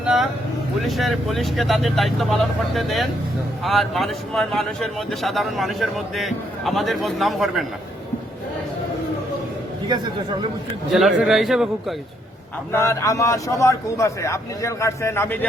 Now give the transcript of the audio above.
না, পুলিশকে তাদের দায়িত্ব পালন করতে দেন, আর মানুষের মধ্যে, সাধারণ মানুষের মধ্যে আমাদের বদনাম করবেন না। ঠিক আছে তো, সকলে বুঝছেন। জেলার সেক্রেটারি হিসেবে খুব কাজ। আপনার আমার সবার খুব আছে, আপনি জেল কাটছেন, আমি জেল।